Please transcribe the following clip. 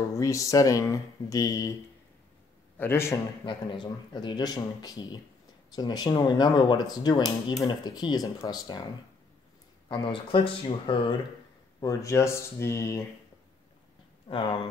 Resetting the addition mechanism, or the addition key, so the machine will remember what it's doing even if the key isn't pressed down. On those clicks you heard were just the